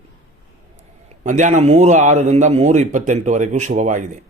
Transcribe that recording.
ಮಧ್ಯಾಹ್ನ 3:06ರಿಂದ 3:28ವರೆಗೂ ಶುಭವಾಗಿದೆ.